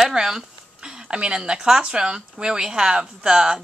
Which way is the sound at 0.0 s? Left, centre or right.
Centre.